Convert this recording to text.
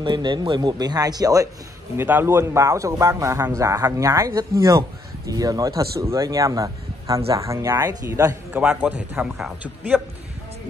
Lên đến 11, 12 triệu ấy, thì người ta luôn báo cho các bác là hàng giả hàng nhái rất nhiều. Thì nói thật sự với anh em là hàng giả hàng nhái thì đây các bác có thể tham khảo trực tiếp.